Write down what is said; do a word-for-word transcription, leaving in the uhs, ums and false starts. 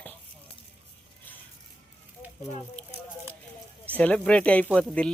Celebrity అయిపోతుంది.